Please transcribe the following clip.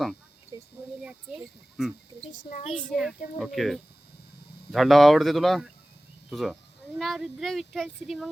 सांग. कृष्णा. ओके. झाड लावा आवडते तुला? तुझं? माझं नाव रुद्र विठ्ठल श्री.